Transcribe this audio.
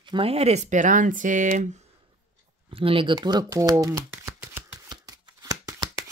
Mai are speranțe în legătură cu